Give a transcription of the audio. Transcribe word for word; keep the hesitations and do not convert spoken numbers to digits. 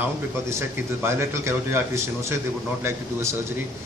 Because they said that the bilateral carotid artery stenosis, they would not like to do a surgery.